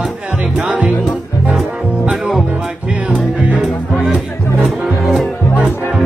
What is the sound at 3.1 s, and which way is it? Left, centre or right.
Music, right.